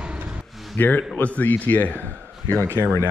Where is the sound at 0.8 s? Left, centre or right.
Left.